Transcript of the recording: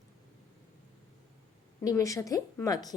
ডিমের সাথে মাখিয়ে।